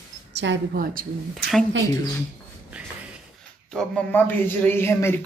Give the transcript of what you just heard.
चाय भी बहुत अच्छी बनी। Thank you. तो अब मम्मा भेज रही है मेरे।